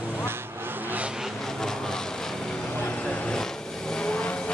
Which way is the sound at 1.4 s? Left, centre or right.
Centre.